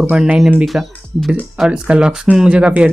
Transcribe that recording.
4.9 MB का। और इसका लॉक स्क्रीन मुझे काफ़ी